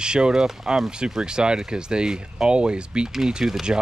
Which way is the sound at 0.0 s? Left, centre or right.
Right.